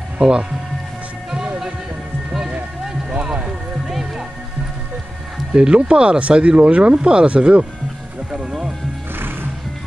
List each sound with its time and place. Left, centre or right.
0.2 s speech: right
2.8 s music: centre
5.5 s speech: right
8.3 s music: centre